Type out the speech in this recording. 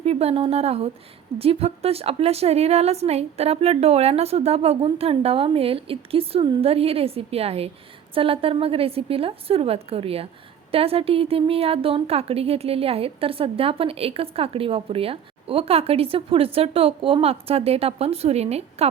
बनवणार आहोत जी फक्त आपल्या शरीरालाच नाही तर आपल्या डोळ्यांना सुद्धा बघून थंडावा मिळेल इतकी सुंदर ही रेसिपी आहे. चला तर मग रेसिपीला सुरुवात करूया. त्यासाठी इथे मी या दोन काकडी घेतलेली आहेत, तर सध्या आपण एकच काकडी वापरूया व काकडीचं पुढचं टोक व मागचा देठ आपण सुरीने कापून.